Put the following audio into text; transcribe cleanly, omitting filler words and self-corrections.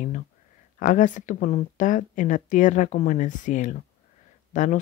Hágase tu voluntad en la tierra como en el cielo. Danos